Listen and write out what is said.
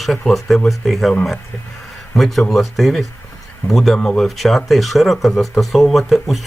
Властивостей геометрії. Ми цю властивість будемо вивчати і широко застосовувати у